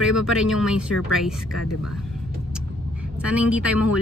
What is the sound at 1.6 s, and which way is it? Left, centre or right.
Speech, left.